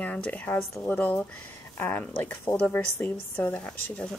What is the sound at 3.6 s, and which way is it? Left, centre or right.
Speech, centre.